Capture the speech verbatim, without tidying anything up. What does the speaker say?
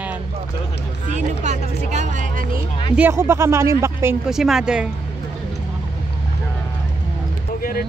Sino pa? Tapos ikaw, ay, ani? Hindi ako, baka maano yung back pain ko. Si mother.